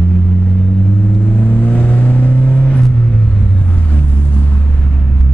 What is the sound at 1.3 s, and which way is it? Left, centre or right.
Vehicle, left.